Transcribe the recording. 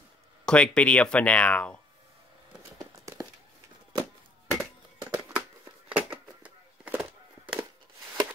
Quick video for now.